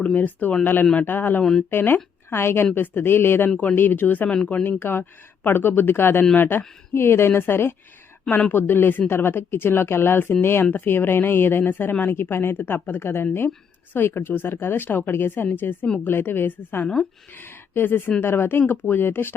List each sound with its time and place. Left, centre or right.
0.0 s a woman's voice: left
4.4 s speech: centre
4.8 s speech: left
16.8 s speech: centre
17.3 s speech: left